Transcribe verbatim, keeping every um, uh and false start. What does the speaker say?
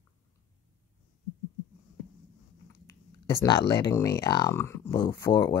It's not letting me, um, move forward.